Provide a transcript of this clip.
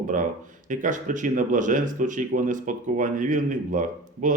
Обрав. Яка ж причина блаженства, очікуване спадкування вірних благ? Була